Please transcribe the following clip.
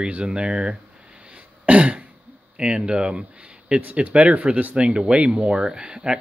In there. And it's better for this thing to weigh more.